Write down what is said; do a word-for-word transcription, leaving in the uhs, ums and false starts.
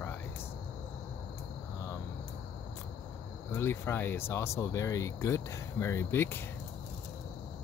Fries. Um, Early Fry is also very good, very big.